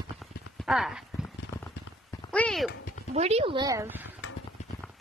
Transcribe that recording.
Ah. Wait, where do you live?